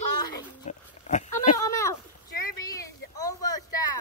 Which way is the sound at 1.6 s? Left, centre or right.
Centre.